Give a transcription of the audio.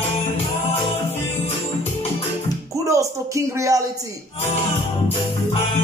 Kudos to King Reality.